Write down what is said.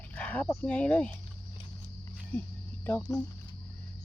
ขาบักใหญ่เลย อีกดอกหนึ่ง